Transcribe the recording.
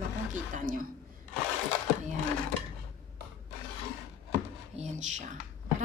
Kung kita nyo. Ayan. Ayan siya.